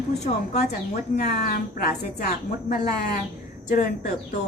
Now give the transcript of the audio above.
ผู้ชมก็จะงดงามปราศจากมดแมลง เจริญเติบโต